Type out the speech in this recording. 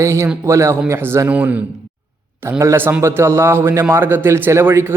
അലൈഹിം വലാഹും യഹ്സനൂൻ. തങ്ങളുടെ സമ്പത്ത് അള്ളാഹുവിന്റെ മാർഗത്തിൽ ചെലവഴിക്കുക.